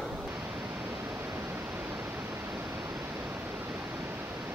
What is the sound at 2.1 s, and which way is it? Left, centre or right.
Pink noise, right.